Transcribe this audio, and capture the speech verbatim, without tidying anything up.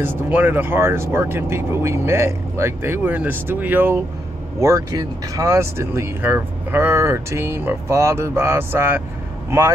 Is one of the hardest working people we met. Like, they were in the studio working constantly. Her, her, her team, her father by her side. My